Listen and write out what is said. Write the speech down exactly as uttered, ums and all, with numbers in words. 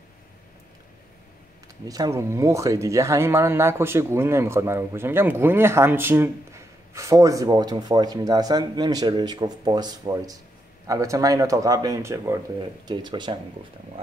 یکم رو مخ دیگه. همین منو نکشه، گوین نمی‌خواد منو بکشه. می‌گم گوینی همچین فازی باهاتون fight می‌ده، اصلا نمی‌شه بهش گفت boss fight. البته من اینا تا قبل اینکه وارد gate باشم می‌گفتم.